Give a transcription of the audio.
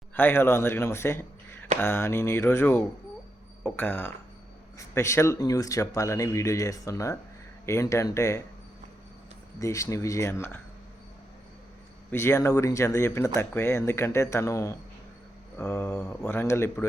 Hi hello అందరికీ నమస్తే. నేను ఈరోజు ఒక స్పెషల్ న్యూస్ చెప్పాలని వీడియో చేస్తున్నా. ఏంటంటే దేశిని విజయ్ అన్న గురించి ఎంత చెప్పినా తక్కువే. ఎందుకంటే తను వరంగల్ ఇప్పుడు.